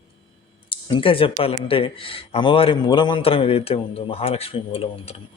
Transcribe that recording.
ఇంకా చెప్పాలంటే అమ్మవారి మూలమంత్రం ఏదైతే ఉందో మహాలక్ష్మి మూలమంత్రం.